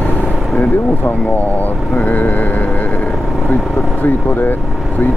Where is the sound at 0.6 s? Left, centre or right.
Left.